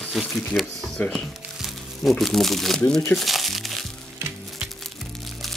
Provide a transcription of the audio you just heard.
Скільки я все ж. Ну, тут, мабуть, годиночок.